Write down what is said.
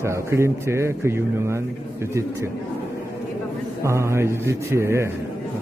자, 클림트의 그 유명한 유디트. 아, 유디트의.